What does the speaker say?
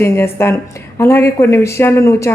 చేస్తాను. అలాగే కొన్ని విషయాలు నువ్వు.